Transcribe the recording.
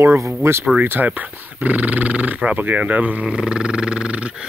More of a whispery type propaganda.